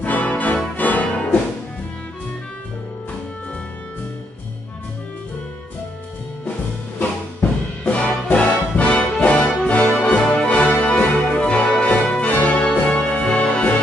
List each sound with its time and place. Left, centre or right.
0.0 s music: left
7.0 s music: left